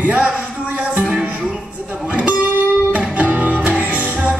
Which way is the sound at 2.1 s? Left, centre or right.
Right.